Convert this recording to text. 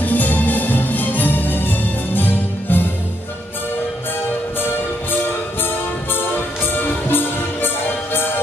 (no speech)